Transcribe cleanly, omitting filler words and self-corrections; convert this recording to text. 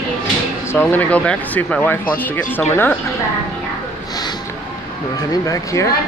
So I'm gonna go back and see if my wife wants to get some or not. We're heading back here.